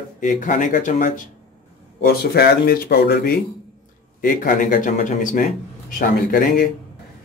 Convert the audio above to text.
1 खाने का चम्मच और सफ़ेद मिर्च पाउडर भी 1 खाने का चम्मच हम इसमें शामिल करेंगे।